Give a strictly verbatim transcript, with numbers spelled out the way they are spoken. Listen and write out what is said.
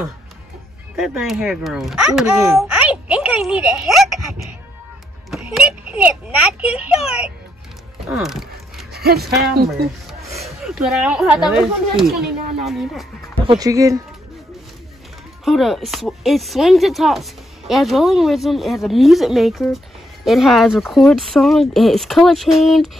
That thing hair growing. Do it again. I think I need a haircut. Snip, snip, not too short. Uh, that's hammer. But I don't have that one. That's twenty-nine ninety-nine. What you getting? Hold up. It swings, it talks. It has rolling rhythm. It has a music maker. It has record songs. It has color change.